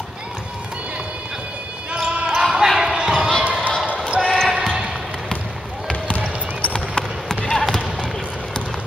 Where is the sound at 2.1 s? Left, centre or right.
Right.